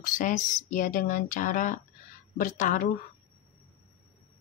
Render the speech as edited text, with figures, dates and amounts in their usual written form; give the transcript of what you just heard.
Sukses ya dengan cara bertaruh.